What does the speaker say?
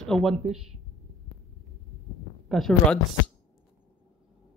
One fish. Cast your rods.